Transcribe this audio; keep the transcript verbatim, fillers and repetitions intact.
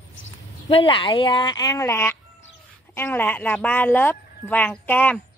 Với lại à, An Lạc. An Lạc là ba lớp vàng cam.